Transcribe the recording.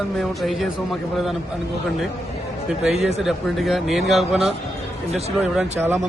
మేము ట్రై చేసాం, మాకు ఇవ్వలేదు అని అనుకోకండి. మీరు ట్రై చేస్తే డెఫినెట్గా నేను కాకపోయినా ఇండస్ట్రీలో ఇవ్వడానికి చాలా మంది.